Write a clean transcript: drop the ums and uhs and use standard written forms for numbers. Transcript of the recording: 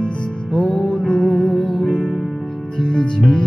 O Lord, teach me.